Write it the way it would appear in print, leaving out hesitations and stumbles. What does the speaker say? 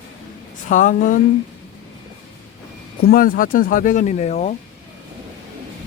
상은 94,400원이네요.